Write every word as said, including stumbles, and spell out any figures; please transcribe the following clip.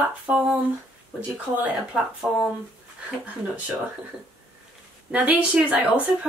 Platform, would you call it a platform? I'm not sure. Now these shoes I also